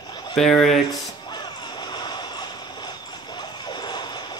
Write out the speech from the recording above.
Barracks.